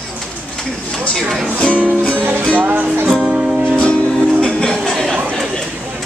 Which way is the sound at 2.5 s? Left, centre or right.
Right.